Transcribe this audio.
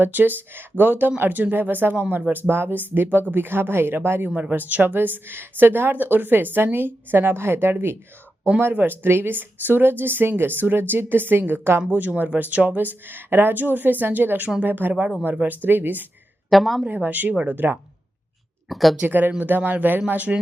25, ગૌતમ અર્જુનભાઈ વસાવા, ઉંમર વર્ષ 22, દીપક ભીખાભાઈ રબારી, ઉંમર વર્ષ 26, સિદ્ધાર્થ ઉર્ફે સની સનાભાઈ તડવી, ઉંમર વર્ષ 23, સુરજ સિંઘ સુરજીત સિંઘ કાંબોજ, ઉંમર વર્ષ 24, રાજુ ઉર્ફે સંજય લક્ષ્મણભાઈ ભરવાડ, ઉંમર વર્ષ 23, તમામ રહેવાસી વડોદરા. કબજે કરેલ મુદ્દામાલ વેલ માછલી.